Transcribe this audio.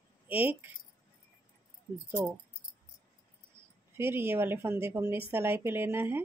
1 2, फिर ये वाले फंदे को हमने इस सिलाई पे लेना है।